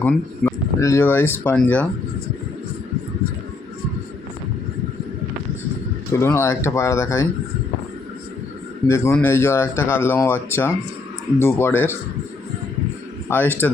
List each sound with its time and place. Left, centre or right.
0.0 s speech: centre
6.1 s speech: centre
8.9 s speech: centre
13.3 s speech: centre